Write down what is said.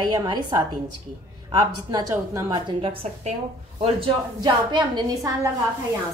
ये हमारी 7 इंच की, आप जितना चाहो उतना मार्जिन रख सकते हो। और जो जहाँ पे हमने निशान लगा था यहाँ।